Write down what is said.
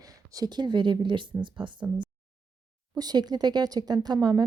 şekil verebilirsiniz pastanıza. Bu şekli de gerçekten tamamen